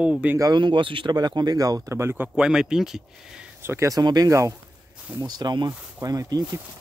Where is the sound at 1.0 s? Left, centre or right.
Right.